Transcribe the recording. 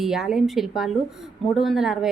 ఈ ఆలయం శిల్పాలు 360.